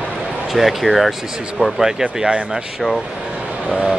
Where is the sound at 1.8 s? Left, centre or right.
Centre.